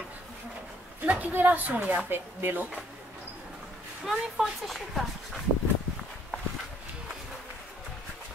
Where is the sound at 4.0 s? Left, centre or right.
Centre.